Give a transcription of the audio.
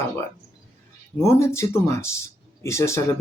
Ngunit si Tomas, isa sa